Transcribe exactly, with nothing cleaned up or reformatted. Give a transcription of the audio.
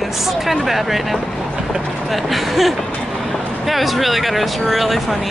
It's kind of bad right now, but yeah, it was really good. It was really funny.